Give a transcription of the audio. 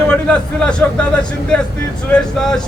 वडील असतील, अशोकदादा शिंदे असतील, सुरेश दादा.